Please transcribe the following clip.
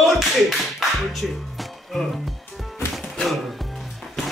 옳지. 옳지.